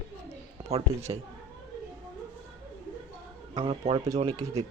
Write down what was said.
পরের পেজে যাই। আমরা পরের পেজে অনেক কিছু দেখতে।